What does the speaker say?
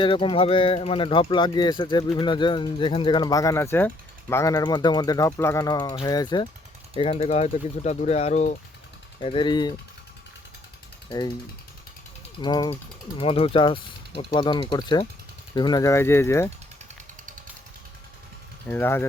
এরকমভাবে মানে ঢপ লাগিয়ে এসেছে বিভিন্ন যেখানে যেখানে বাগান আছে, বাগানের মধ্যে মধ্যে ঢপ লাগানো হয়েছে। এখান থেকে হয়তো কিছুটা দূরে আরও এদেরই এই মধু চাষ উৎপাদন করছে বিভিন্ন জায়গায় যেয়ে যেয়ে দেখা।